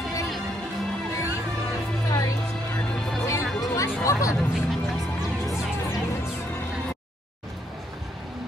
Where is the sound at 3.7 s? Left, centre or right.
Left.